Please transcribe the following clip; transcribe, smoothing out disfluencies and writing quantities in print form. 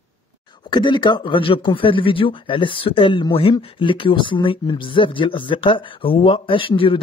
وكذلك غنجاوبكم في هذا الفيديو على السؤال المهم اللي كيوصلني من بزاف ديال الأصدقاء، هو اش نديرو.